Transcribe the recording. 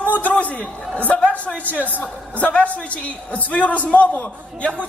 Тому, друзі, завершуючи свою розмову, я хочу.